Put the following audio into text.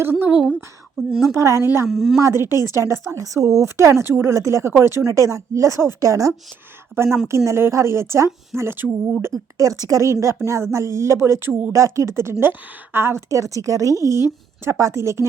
തീർന്നു പോവും, ഒന്നും പറയാനില്ല. അമ്മാതിരി ടേസ്റ്റാണ്. നല്ല സോഫ്റ്റാണ്. ചൂടുവെള്ളത്തിലൊക്കെ കുഴച്ച് കൊണ്ടിട്ടേ നല്ല സോഫ്റ്റാണ്. അപ്പം നമുക്ക് ഇന്നലെ ഒരു കറി വെച്ചാൽ നല്ല ചൂട് ഇറച്ചിക്കറി ഉണ്ട്. അപ്പം ഞാൻ അത് നല്ലപോലെ ചൂടാക്കി എടുത്തിട്ടുണ്ട്. ആ ഇറച്ചിക്കറി ഈ ചപ്പാത്തിയിലേക്ക്.